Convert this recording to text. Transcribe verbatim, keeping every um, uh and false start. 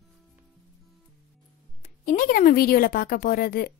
இன்றைக்கி நம்ம வீடியோவில் பார்க்க போகிறது